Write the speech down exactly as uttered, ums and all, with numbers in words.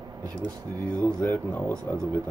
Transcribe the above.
Ich rüste die so selten aus, also wird